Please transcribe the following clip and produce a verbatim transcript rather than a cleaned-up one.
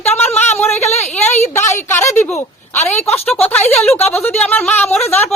আমার মা মরে গেলে এই দায় কারে দিব? আর এই কষ্ট কোথায় যে লুকাবো যদি আমার মা মরে যাওয়ার।